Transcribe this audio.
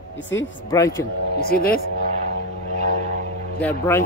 You see, it's branching. You see this? They're branching.